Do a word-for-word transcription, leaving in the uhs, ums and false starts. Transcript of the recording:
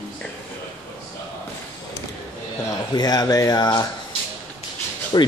Uh, we have a uh, pretty